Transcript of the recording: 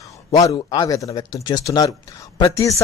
వారు ఆవేదన వ్యక్తం చేస్తున్నారు. ప్రతి